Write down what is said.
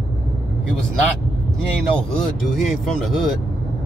He was not, he ain't no hood dude. He ain't from the hood.